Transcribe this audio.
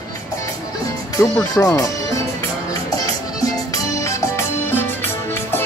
Super Trump.